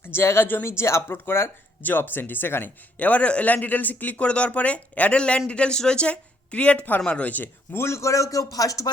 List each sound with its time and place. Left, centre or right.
0.0 s speech: left
1.1 s speech: left
1.8 s speech: left
3.0 s speech: left
4.2 s speech: left
7.7 s speech: left
7.9 s a man's voice: left